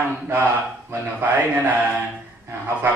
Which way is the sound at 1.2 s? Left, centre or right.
Right.